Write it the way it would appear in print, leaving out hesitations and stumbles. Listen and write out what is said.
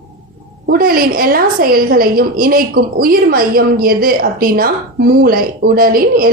உடலின் எல்லா செயல்களையும் இணைக்கும் உயிர் மையம் எது அப்படின்னா மூளை. உடலின்